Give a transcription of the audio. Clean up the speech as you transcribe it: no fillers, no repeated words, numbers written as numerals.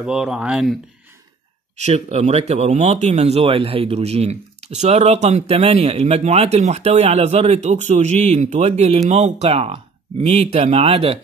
عبارة عن مركب أروماتي منزوع الهيدروجين. السؤال رقم 8، المجموعات المحتوية على ذرة أكسجين توجه للموقع ميتا ما عدا.